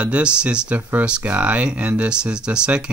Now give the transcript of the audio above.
This is the first guy and this is the second.